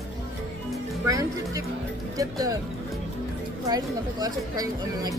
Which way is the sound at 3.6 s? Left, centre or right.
Centre.